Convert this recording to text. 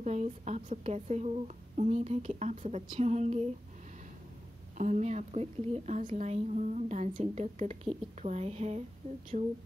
Guys, आप सब कैसे हो? उम्मीद है कि आप सब अच्छे होंगे। और मैं आपके लिए आज लाई हूँ डांसिंग डक करके एक टॉय है जो।